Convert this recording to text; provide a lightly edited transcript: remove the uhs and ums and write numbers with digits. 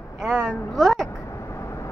And look!